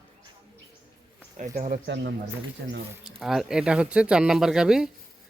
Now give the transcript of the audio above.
এটা হলো 4 নম্বর গাভী, 4 নম্বর বাচ্চা। আর এটা হচ্ছে 4 নাম্বার গাভী।